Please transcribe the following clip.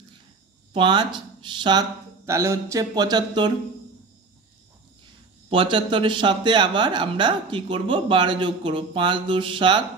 5 7, তাহলে হচ্ছে 75। 75-এর সাথে আবার আমরা কি করব, 12 যোগ করব, 5 2 7।